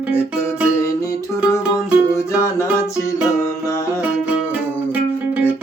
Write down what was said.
এত যে নিঠুর বন্ধু জানা ছিল না গো।